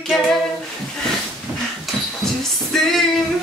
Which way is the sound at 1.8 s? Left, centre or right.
Centre.